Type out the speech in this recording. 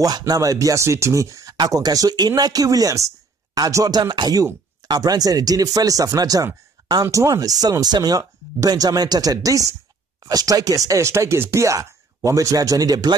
Wa na ama bia so etumi akɔnkan so. Inaki Williams, Jordan Ayew, aberanteɛ ne din Felix Afena-Gyan, Antoine Salom Semenyo, Benjamin Tete. These strikers ɛyɛ strikers bi a wɔn bɛtumi adwane the Black.